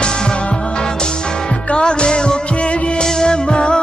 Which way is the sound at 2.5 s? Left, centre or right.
Left.